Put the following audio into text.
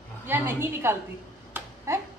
या नहीं निकालती है?